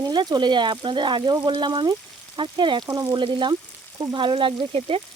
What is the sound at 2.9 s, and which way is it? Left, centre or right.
Speech, right.